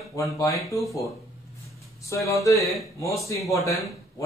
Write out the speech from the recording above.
1.24. So இதுல வந்து most important.